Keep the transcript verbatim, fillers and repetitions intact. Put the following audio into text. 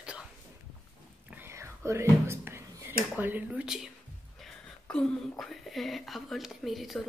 Ora devo spegnere qua le luci. Comunque eh, a volte mi ritorno.